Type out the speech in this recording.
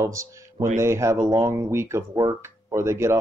When they have a long week of work or they get off.